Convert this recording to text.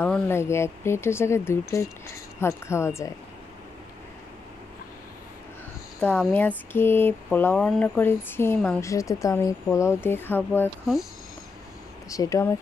দারুণ লাগে, এক প্লেটের জায়গায় দুই প্লেট ভাত খাওয়া যায়। তো আমি আজকে পোলাও রান্না করেছি মাংসের সাথে, তো আমি পোলাও দিয়ে খাবো এখন, তো সেটাও আমি।